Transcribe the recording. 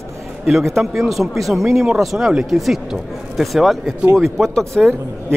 Y lo que están pidiendo son pisos mínimos razonables, que insisto, Deceval estuvo dispuesto a acceder y